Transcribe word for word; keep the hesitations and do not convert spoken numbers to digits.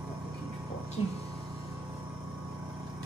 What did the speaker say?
Um pouquinho de pó aqui.